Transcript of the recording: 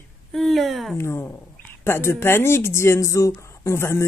Non. Non. Pas de panique, dit Enzo. On va